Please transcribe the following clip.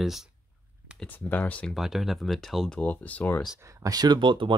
Is it's embarrassing, but I don't have a Mattel Dilophosaurus. I should have bought the one